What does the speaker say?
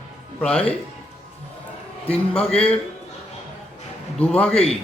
প্রায় 3 ভাগের 2 ভাগেই।